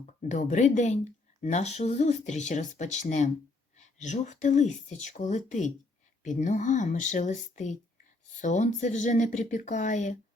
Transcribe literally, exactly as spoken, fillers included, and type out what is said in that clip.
Добрий день! Нашу зустріч розпочнем. Жовте листячко летить, під ногами шелестить, сонце вже не припікає.